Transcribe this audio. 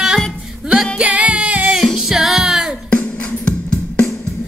Vacation.